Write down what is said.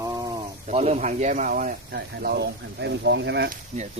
พอเริ่มหางแย้มาว่าเนี่ย ใช่ให้มัน เรา พองให้มัน ให้มันพองใช่ไหม เนี่ย